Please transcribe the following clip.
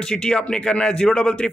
City आपने करना है 033।